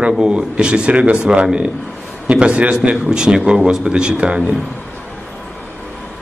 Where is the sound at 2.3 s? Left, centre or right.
Right.